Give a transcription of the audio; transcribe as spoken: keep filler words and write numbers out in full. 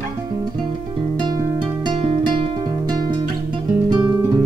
(no speech)